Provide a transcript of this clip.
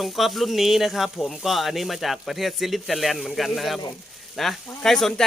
ก๊อฟรุ่นนี้นะครับผมก็อันนี้มาจากประเทศสวิตเซอร์แลนด์เหมือนกันนะครับผมนะใครสนใจ